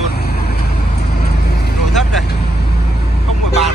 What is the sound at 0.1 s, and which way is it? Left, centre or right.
Vehicle, left.